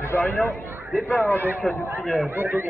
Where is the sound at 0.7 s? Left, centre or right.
Right.